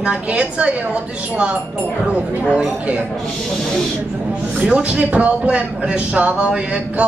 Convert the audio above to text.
Na keca je otišla u krug dvojke. Ključni problem rešavao je kao